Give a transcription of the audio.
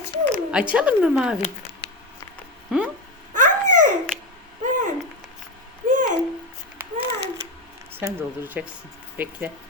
Açalım mı mavi? Hı? Anne! Ben. Sen dolduracaksın. Bekle.